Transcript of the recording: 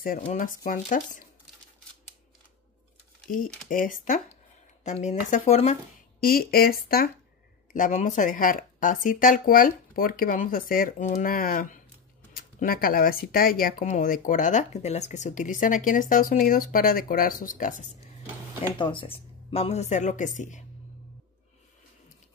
Hacer unas cuantas. Y esta también de esa forma. Y esta la vamos a dejar así tal cual porque vamos a hacer una calabacita ya como decorada, de las que se utilizan aquí en Estados Unidos para decorar sus casas. Entonces vamos a hacer lo que sigue.